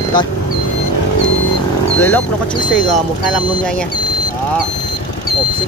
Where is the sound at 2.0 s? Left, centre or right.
Centre.